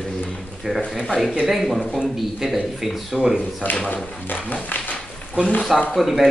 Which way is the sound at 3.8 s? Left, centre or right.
Left.